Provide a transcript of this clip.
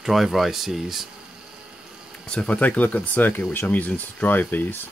driver ICs. So if I take a look at the circuit which I'm using to drive these,